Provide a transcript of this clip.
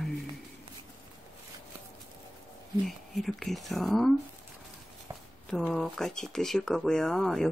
네, 이렇게 해서 똑같이 뜨실 거고요.